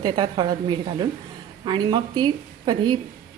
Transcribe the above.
त्यात हळद मीठ घालून आणि मग ती कधी.